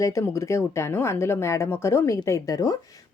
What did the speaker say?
అయితే ముగ్గురికే కుట్టాను. అందులో మేడం ఒకరు, మిగతా ఇద్దరు.